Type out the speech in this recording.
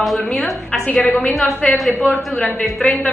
dormido. Así que recomiendo hacer deporte durante 30